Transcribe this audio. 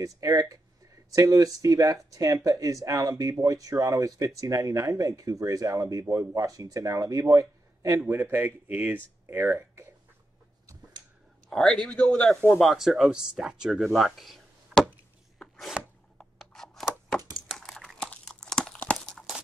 Is Eric. St. Louis, Steve F. Tampa is Alan B. Boy. Toronto is Fitzy 99. Vancouver is Alan B. Boy. Washington, Alan B. Boy. And Winnipeg is Eric. All right, here we go with our four-boxer of Stature. Good luck.